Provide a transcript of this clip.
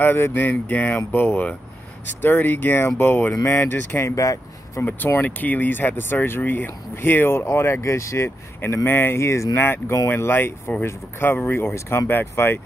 Other than Gamboa. Sturdy Gamboa. The man just came back from a torn Achilles, had the surgery, healed, all that good shit. And the man, he is not going light for his recovery or his comeback fight.